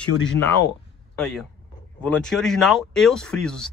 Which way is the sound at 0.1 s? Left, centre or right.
Left.